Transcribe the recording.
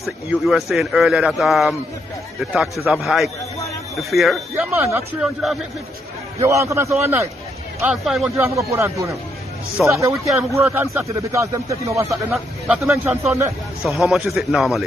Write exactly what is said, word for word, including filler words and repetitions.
You, you were saying earlier that um, the taxes have hiked the fare. Yeah, man, at three hundred fifty. You want to come and one night? All five hundred and go Port Antonio. So Saturday we can't work on Saturday because them taking over Saturday, not, not to mention Sunday. So how much is it normally?